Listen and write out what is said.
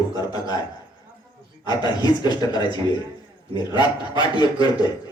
करता काय? आता हीच कष्ट करायची वेळ. मी रात पाठ एक करतोय.